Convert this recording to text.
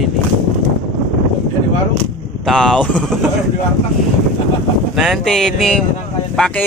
Ini. Di warung. Tahu. Nanti ini pakai.